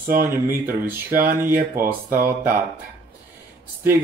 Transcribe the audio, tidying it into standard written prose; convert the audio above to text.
Sonjom Mitrović Hani je postao tata. Stigao.